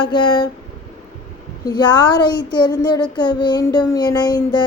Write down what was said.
யாரை தேர்ந்தெடுக்க வேண்டும் என இந்த.